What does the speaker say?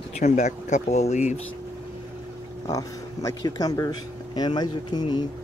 To trim back a couple of leaves off my cucumbers and my zucchini.